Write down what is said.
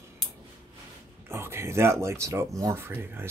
Okay, that lights it up more for you guys.